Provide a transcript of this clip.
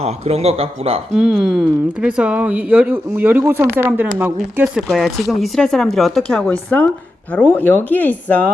아, 그런 것 같구나. 그래서 여리고성 사람들은 막 웃겼을 거야. 지금 이스라엘 사람들이 어떻게 하고 있어? 바로 여기에 있어.